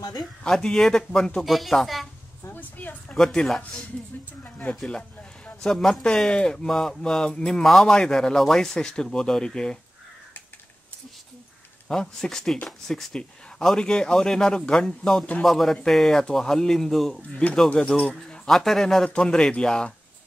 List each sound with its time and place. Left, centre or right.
0.2 s speech: centre
1.4 s speech: centre
2.4 s a sound: left
3.2 s speech: centre
4.4 s a sound: left
4.8 s a sound: centre
6.0 s speech: centre
11.9 s speech: centre
17.6 s speech: centre
18.5 s speech: centre
19.0 s speech: centre